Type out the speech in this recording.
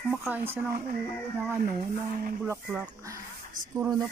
Kumakain siya ng bulaklak. Siguro na.